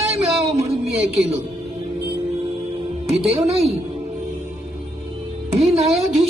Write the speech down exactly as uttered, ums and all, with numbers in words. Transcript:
मिळावं म्हणून मी हे केलं. मी देव नाही, मी न्यायाधीश.